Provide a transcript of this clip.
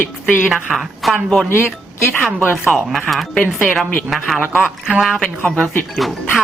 10 ซี่นะคะ ฟันบนนี่กี้ทำเบอร์2นะคะ เป็นเซรามิกนะคะ แล้วก็ข้างล่างเป็น composite อยู่ท